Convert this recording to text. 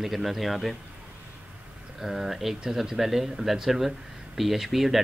करना था यहाँ पे। एक था सबसे पहले web server, PHP और।